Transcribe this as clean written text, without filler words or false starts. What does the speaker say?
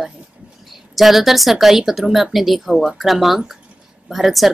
है। ज़्यादातर सरकारी पत्रों में आपने देखा होगा क्रमांक, भारत सरकार।